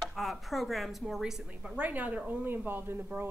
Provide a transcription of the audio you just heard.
programs more recently. But right now they're only involved in the Burro.